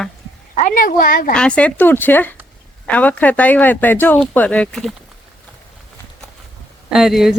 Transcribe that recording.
અને ગુઆવા. આ સેતુર છે. આ વખત આવ્યા હતા. જો ઉપર એક. આ રહ્યું.